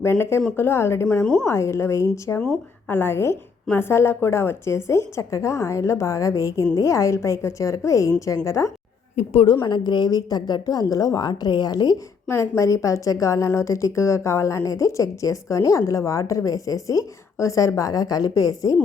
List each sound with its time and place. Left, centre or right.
0.0 s a woman's voice: left
1.2 s a woman's voice: centre
1.5 s a woman's voice: left
9.6 s a woman's voice: left
12.3 s a woman's voice: left